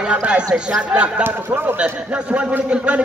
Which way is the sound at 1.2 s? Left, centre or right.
Right.